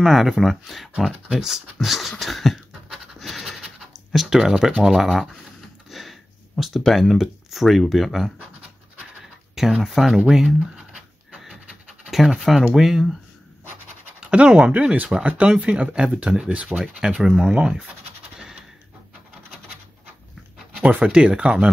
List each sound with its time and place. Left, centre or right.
0.0 s speech: centre
1.4 s scratch: centre
4.1 s speech: centre
5.9 s a sound: centre
7.2 s speech: centre
8.4 s dog: right
9.6 s speech: centre
12.4 s speech: centre
14.2 s speech: right
20.8 s speech: right